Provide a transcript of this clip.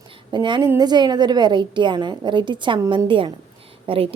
അപ്പോൾ ഞാൻ ഇന്ന് ചെയ്യണത് ഒരു വെറൈറ്റിയാണ്, വെറൈറ്റി ചമ്മന്തിയാണ്. വെറൈറ്റി.